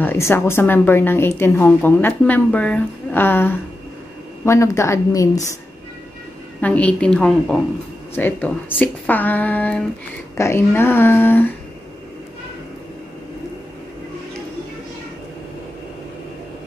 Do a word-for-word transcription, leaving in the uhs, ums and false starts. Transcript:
Uh, isa ako sa member ng eighteen Hong Kong. Not member, uh, one of the admins ng eighteen Hong Kong. So, ito. Sick fan. Kain na.